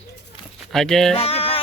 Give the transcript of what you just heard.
Haikhe.